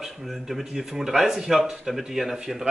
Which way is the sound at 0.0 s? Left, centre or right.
Centre.